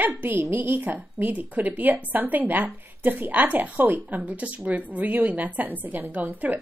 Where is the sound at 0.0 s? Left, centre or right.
Right.